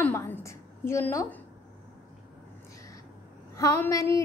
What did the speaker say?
A month, you know how many